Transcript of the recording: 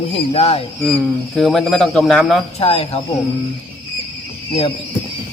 หินได้ อืมคือไม่ต้องจมน้ำเนาะ ใช่ครับผม เนี่ย